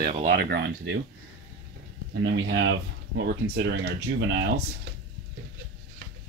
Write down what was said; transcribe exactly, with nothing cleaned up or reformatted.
They have a lot of growing to do. And then we have what we're considering our juveniles.